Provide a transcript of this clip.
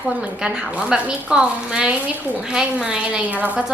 คนเหมือนกันถามว่าแบบมีกล่องไหมมีถุงให้ไหมอะไรเงี้ยเราก็จะ